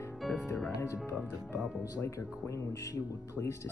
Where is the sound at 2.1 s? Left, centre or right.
Left.